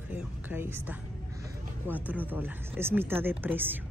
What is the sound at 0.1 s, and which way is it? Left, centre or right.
Music, centre.